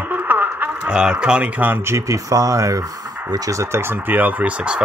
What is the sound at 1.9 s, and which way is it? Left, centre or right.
Speech, right.